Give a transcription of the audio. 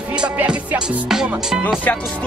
Vida, pega e se acostuma. Não se acostuma.